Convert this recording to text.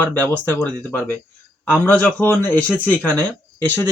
ব্যবস্থা করে দিতে পারবে। আমরা যখন এসেছি এখানে এসে।